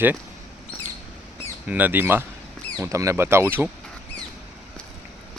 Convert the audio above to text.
છે નદીમાં, હું તમને બતાવું છું.